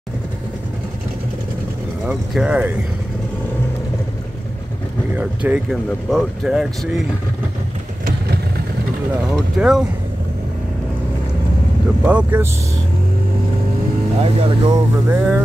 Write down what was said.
Okay. We are taking the boat taxi from the hotel to Bocas. I gotta go over there.